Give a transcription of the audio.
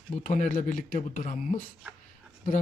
Bu tonerle birlikte bu drum'ımız.